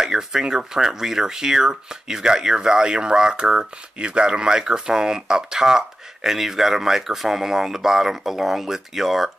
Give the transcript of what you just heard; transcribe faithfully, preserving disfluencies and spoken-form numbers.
Your fingerprint reader here, you've got your volume rocker, you've got a microphone up top, and you've got a microphone along the bottom along with your